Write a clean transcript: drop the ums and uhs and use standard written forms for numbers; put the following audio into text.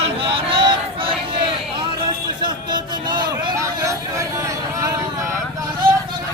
महाराष्ट्र शासनाचं नाव.